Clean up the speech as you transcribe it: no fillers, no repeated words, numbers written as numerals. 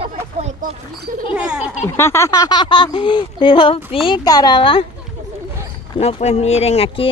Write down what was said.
Pero pícara, ¿va? No, pues miren, aquí.